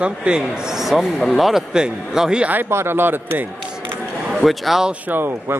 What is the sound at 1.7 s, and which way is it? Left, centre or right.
Speech, centre.